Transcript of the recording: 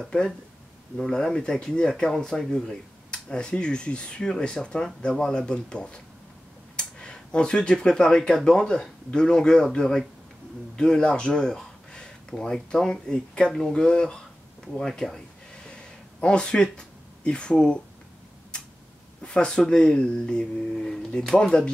Ped dont la lame est inclinée à 45 degrés. Ainsi, je suis sûr et certain d'avoir la bonne pente. Ensuite, j'ai préparé 4 bandes, 2 longueurs, 2 largeurs pour un rectangle et 4 longueurs pour un carré. Ensuite, il faut façonner les bandes d'habillement.